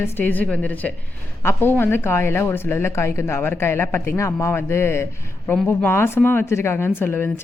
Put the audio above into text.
ஸ்டேஜுக்கு வந்துருச்சு. அப்போவும் வந்து காயெல்லாம் ஒரு சில இதில் காய்க்கும். இந்த அவரைக்காயெல்லாம் பார்த்திங்கன்னா அம்மா வந்து ரொம்ப மாசமாக வச்சுருக்காங்கன்னு சொல்லுவேன்.